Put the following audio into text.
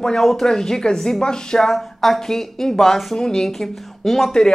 Acompanhar outras dicas e baixar aqui embaixo no link um material.